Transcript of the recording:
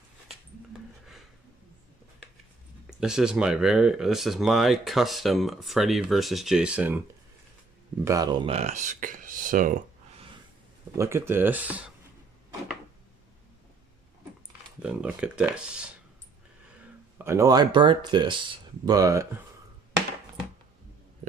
This is my custom Freddy versus Jason battle mask. So look at this. Then look at this. I know I burnt this, but